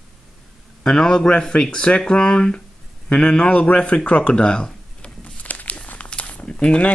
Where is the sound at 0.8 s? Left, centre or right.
Centre.